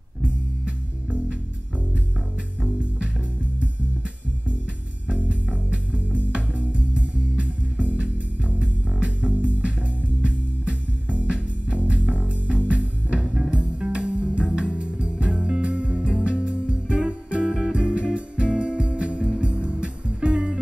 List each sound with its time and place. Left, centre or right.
2.6 s music: right
5.2 s music: right